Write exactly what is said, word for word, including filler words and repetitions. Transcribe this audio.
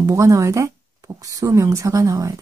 뭐가 나와야 돼? 복수 명사가 나와야 돼.